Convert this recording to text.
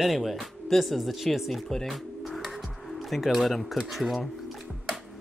Anyway, this is the chia seed pudding. I think I let them cook too long.